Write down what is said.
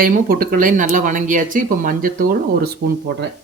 பொட்டுக்கடலையும் நல்லா வணங்கியாச்சு. இப்போ மஞ்சத்தூள் ஒரு ஸ்பூன் போடுறேன்.